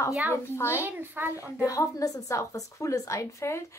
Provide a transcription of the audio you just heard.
Auf jeden Fall. Und wir hoffen, dass uns da auch was Cooles einfällt.